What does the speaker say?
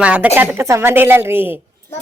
ಅದಕ್ಕೆ ಸಂಬಂಧ ಇಲ್ಲಲ್ರಿ.